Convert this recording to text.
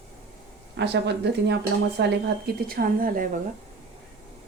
अशा पद्धतीने आपला मसाले भात किती छान झाला आहे बघा.